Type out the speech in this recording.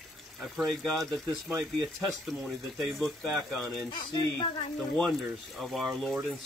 I pray, God, that this might be a testimony that they look back on and see the wonders of our Lord and